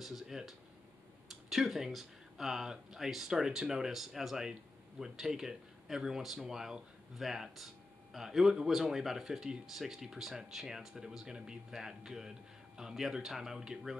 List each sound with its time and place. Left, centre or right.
0.0 s speech: centre